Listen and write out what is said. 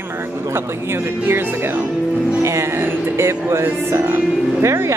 A couple of years ago, and it was very